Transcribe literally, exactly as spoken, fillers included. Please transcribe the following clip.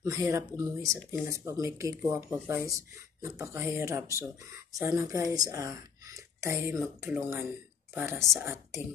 Mahirap umuwi sa Pinas pag may kigwa pa, guys. Napakahirap. So, sana guys, ah, tayo magtulungan para sa ating.